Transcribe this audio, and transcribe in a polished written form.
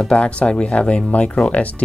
The backside we have a micro SD